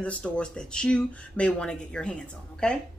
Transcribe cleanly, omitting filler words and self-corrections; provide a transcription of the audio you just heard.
The stores that you may want to get your hands on, okay?